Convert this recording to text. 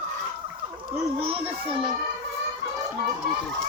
Bunu da sığmadı.